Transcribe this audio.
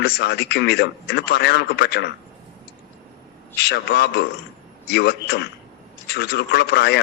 സാധിക്കും വിധം എന്ന് പറയാൻ നമുക്ക് പറ്റണം. ഷബാബ്, യുവത്വം, ചുറുചുറുക്കുള്ള പ്രായമാണ്.